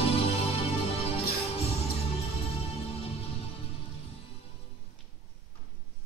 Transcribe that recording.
(no speech)